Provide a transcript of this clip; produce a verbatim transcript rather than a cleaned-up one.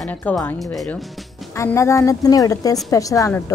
സാധനമൊക്കെ വാങ്ങി വരും. അന്നദാനത്തിന് ഇവിടുത്തെ സ്പെഷ്യലാണ് കേട്ടോ.